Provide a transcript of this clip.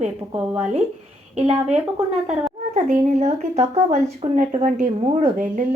వేపుకోవాలి. ఇలా వేపుకున్న తర్వాత దీనిలోకి తొక్క వలుచుకున్నటువంటి 3 వెల్లుల్లి.